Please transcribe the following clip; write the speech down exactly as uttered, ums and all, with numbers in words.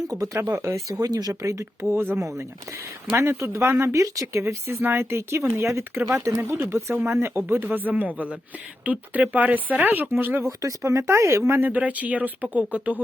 Бо треба е, сьогодні вже прийдуть по замовлення. У мене тут два набірчики, ви всі знаєте, які вони. Я відкривати не буду, бо це у мене обидва замовили. Тут три пари сережок, можливо, хтось пам'ятає. У мене, до речі, є розпаковка того.